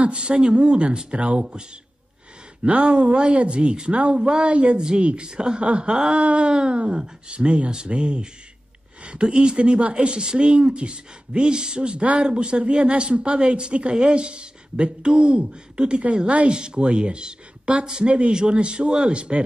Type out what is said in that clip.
Saņem ūdens traukus. Nav vajadzīgs, nav vajadzīgs, ha, ha, ha, smējās vējš. Tu īstenībā esi sliņķis, visus darbus ar vienu esmu paveicis tikai es, bet tu tikai laiskojies, pats nevīžo ne soli spert.